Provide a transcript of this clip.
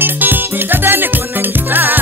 Nitate nĩkũne ngitaa.